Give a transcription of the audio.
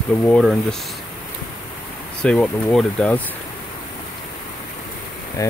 The water and just see what the water does.